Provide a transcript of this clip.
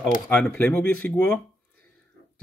Auch eine Playmobil-Figur.